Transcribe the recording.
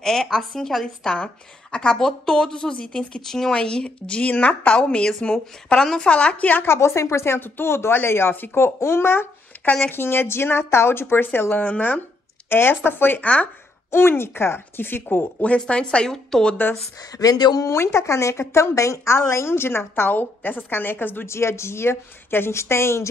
É assim que ela está. Acabou todos os itens que tinham aí de Natal mesmo. Para não falar que acabou 100% tudo, olha aí, ó. Ficou uma canequinha de Natal de porcelana. Esta foi a única que ficou. O restante saiu todas. Vendeu muita caneca também, além de Natal, dessas canecas do dia a dia que a gente tem, de